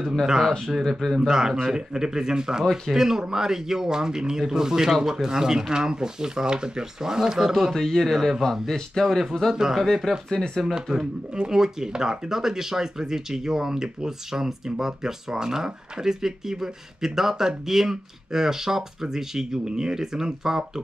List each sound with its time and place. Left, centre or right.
0.4 s speech: centre
1.2 s speech: centre
7.5 s speech: centre
9.5 s speech: centre
10.1 s speech: centre
11.3 s speech: centre